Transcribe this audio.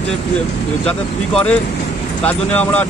যাতে ফ্রি করে তার জন্য আমরা।